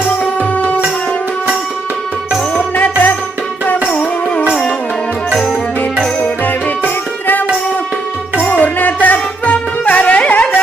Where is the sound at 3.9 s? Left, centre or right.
Left.